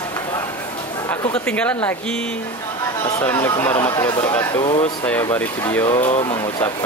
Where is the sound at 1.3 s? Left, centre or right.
Centre.